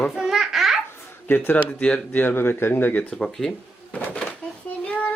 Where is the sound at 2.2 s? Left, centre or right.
Left.